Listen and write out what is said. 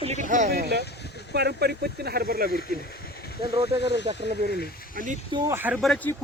पलीकडे तुम्ही बघितलं, पारंपरिक पद्धतीने हरभरा लागवड केली. त्यांनी रोट्या करेल, ट्रॅक्टरला पेरेल. आणि तो हरभऱ्याची.